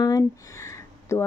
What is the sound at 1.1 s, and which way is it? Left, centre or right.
Speech, left.